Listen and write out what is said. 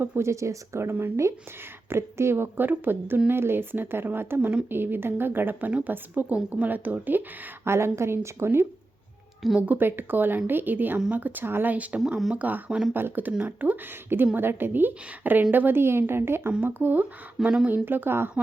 పూజ చేసుకోవడం అండి. ప్రతి ఒక్కరూ పొద్దున్నే లేచిన తర్వాత మనం ఈ విధంగా గడపను పసుపు కుంకుమలతోటి అలంకరించుకొని ముగ్గు పెట్టుకోవాలండి. ఇది అమ్మకు చాలా ఇష్టము, అమ్మకు ఆహ్వానం పలుకుతున్నట్టు. ఇది మొదటిది. రెండవది ఏంటంటే అమ్మకు మనము ఇంట్లోకి ఆహ్వానం.